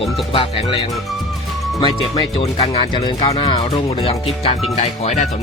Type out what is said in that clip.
ผมสุขภาพแข็งแรง ไม่เจ็บไม่จนการงานเจริญก้าวหน้ารุ่งเรืองคิดการสิ่งใดขอให้ได้สม